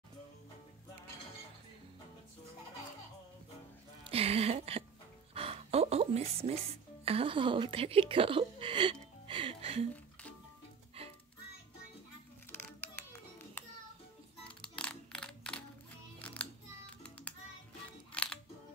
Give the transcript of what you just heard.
Oh, oh, miss, miss. Oh, there you go.